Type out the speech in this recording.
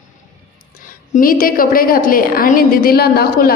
मी ते कपडे घातले आणि दीदीला दाखवू.